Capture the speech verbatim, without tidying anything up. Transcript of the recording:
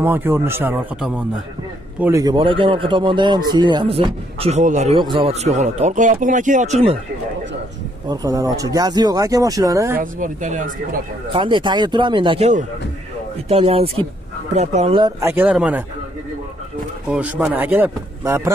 Tomon ko'rinishlari orqa tomonda. Poligi bor ekan orqa tomonda ham, сиденья mizni чехол lari yo'q, заводской holatda. Orqa yopiqmi aka, ochiqmi? Orqalari ochiq. Gazi yo'q aka mashinani. Gazi bor, итальянский propan. Qanday tagida turadimi endi aka u? Итальянский propanlar akalar mana. Xo'sh, mana akalar.